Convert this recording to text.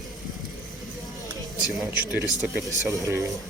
Ціна 450 гривень.